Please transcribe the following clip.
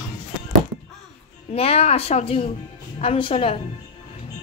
Now I'm just gonna.